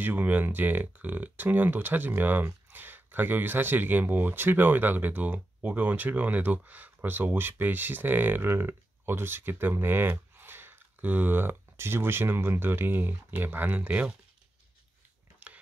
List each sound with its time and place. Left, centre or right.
0.0 s speech: right